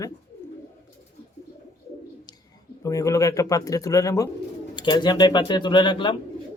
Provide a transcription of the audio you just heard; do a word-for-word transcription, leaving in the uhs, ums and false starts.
এবং এগুলোকে একটা পাত্রে তুলে নেব। ক্যালসিয়ামটা এই পাত্রে তুলে রাখলাম।